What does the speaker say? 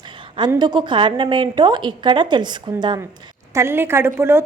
అందుకు కారణమేంటో ఇక్కడ తెలుసుకుందాం. తల్లి కడుపులో.